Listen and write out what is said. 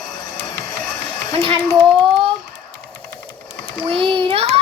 มันหันผม วีนะ